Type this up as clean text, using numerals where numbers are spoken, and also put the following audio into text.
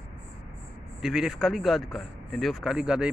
Deveria ficar ligado, cara. Entendeu? Ficar ligado aí.